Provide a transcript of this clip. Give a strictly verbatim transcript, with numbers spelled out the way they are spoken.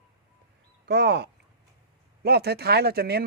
ก็ รอบท้ายๆเราจะเน้น